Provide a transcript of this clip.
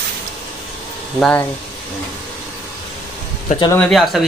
Bye. तो चलो मैं भी आप सभी।